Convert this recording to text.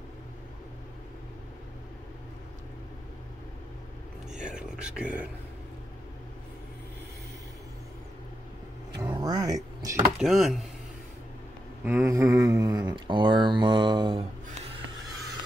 Yeah, it looks good. All right, she's done. Arma.